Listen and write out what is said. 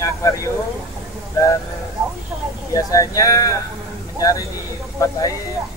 Akuarium dan biasanya mencari di tempat lain.